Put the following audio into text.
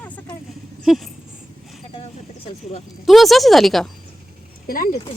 तुळस अशी झाली का? तिला आणली.